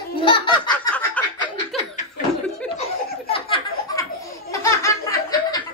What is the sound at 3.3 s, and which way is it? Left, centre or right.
Laughter, centre.